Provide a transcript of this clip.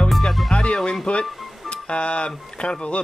We've got the audio input, kind of a little